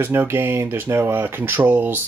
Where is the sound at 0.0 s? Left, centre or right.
Right.